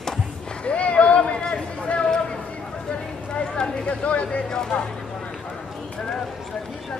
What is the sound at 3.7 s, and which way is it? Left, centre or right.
Speech, left.